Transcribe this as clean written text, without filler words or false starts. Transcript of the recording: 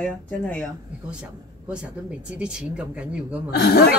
啊，真係啊！嗰時候都未知啲錢咁緊要噶嘛。